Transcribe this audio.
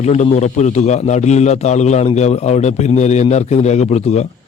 നാട്ടിലുണ്ടെന്ന് ഉറപ്പുവരുത്തുക. നാട്ടിലില്ലാത്ത ആളുകളാണെങ്കിൽ അവരുടെ പേര് നേരെ NRK എന്ന് രേഖപ്പെടുത്തുക.